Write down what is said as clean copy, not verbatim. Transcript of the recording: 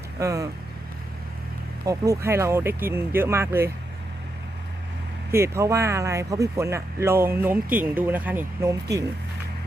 ออกลูกให้เราได้กินเยอะมากเลย เหตุเพราะว่าอะไร เพราะพี่ฝนอะลองโน้มกิ่งดูนะคะ นี่โน้มกิ่ง